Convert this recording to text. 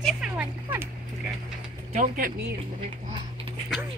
Different one. Come on. Okay. Don't get me in there.